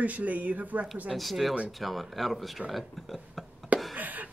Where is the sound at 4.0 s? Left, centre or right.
Right.